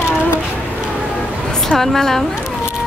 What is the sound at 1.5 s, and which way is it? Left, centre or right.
Speech, centre.